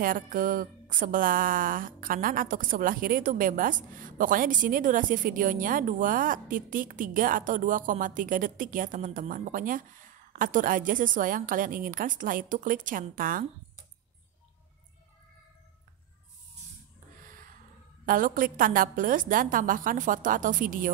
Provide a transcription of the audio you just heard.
Ke sebelah kanan atau ke sebelah kiri itu bebas. Pokoknya di sini durasi videonya 2.3 atau 2,3 detik ya teman-teman. Pokoknya atur aja sesuai yang kalian inginkan. Setelah itu klik centang. Lalu klik tanda plus dan tambahkan foto atau video.